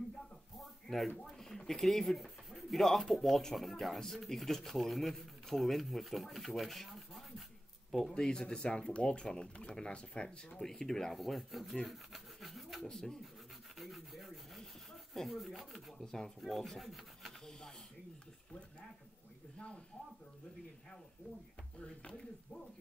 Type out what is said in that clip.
Now, you can even, you don't have to put water on them, guys. You can just colour in with them if you wish. But these are designed for water on them to have a nice effect. But you can do it either way, up to you. Let's see. Yeah, designed for water.